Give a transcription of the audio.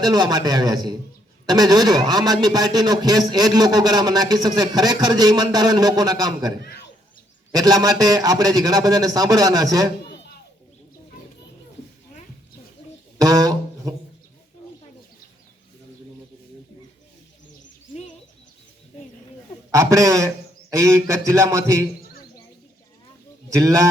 બદલવા માટે આવ્યા છીએ. તમે જોજો, આમ આદમી પાર્ટીનો ખેસ એ જ લોકો ગળામાં નાખી શકશે, ખરેખર જે ઈમાનદાર હોય ને લોકોના કામ કરે. એટલા માટે આપણે હજી ઘણા બધાને સાંભળવાના છે. તો આપણે અહીં કચ્છ જિલ્લામાંથી જિલ્લા.